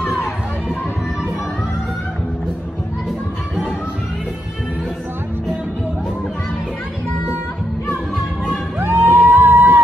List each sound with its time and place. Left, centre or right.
8.7 s music: right